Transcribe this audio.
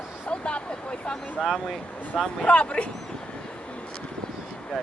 Солдат такой самый Самый, самый храбрый.